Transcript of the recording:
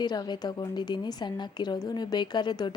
ರವೆ ತೊಗೊಂಡಿದ್ದೀನಿ, ಸಣ್ಣಕ್ಕಿರೋದು. ನೀವು ಬೇಕಾದ್ರೆ ದೊಡ್ಡ.